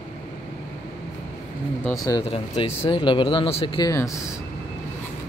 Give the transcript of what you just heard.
12 de 36, la verdad no sé qué es.